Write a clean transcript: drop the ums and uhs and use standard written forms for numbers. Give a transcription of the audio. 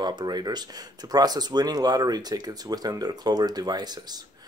Operators to process winning lottery tickets within their Clover devices.